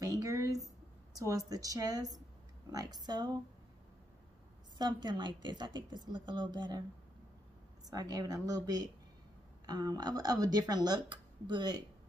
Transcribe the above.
Fingers towards the chest, like so. Something like this. I think this will look a little better. So I gave it a little bit of a different look, but